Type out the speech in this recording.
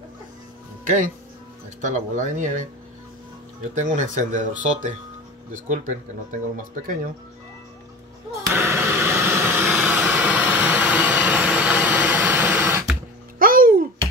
Ok, ahí está la bola de nieve. Yo tengo un encendedorzote. Disculpen que no tengo el más pequeño. ¡Au!